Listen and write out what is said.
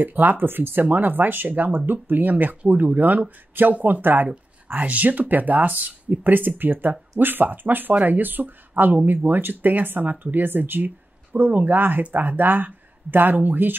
Lá para o fim de semana vai chegar uma duplinha Mercúrio-Urano, que ao contrário, agita o pedaço e precipita os fatos. Mas fora isso, a Lua minguante tem essa natureza de prolongar, retardar, dar um risco.